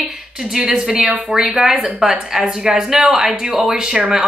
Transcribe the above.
To do this video for you guys, but as you guys know, I do always share my